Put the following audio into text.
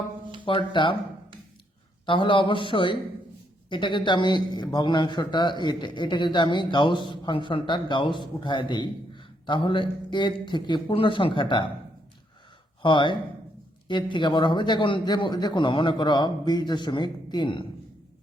পরটা, তাহলে অবশ্যই এটা কিন্তু আমি ভগ্নাংশটা এটা যদি আমি গাউস ফাংশনটার গাউস উঠায় দিই, তাহলে এর থেকে পূর্ণ সংখ্যাটা হয় এর থেকে বড় হবে, যে কোনো মনে করো 20.3।